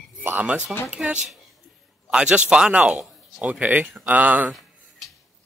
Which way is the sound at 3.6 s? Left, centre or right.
Right.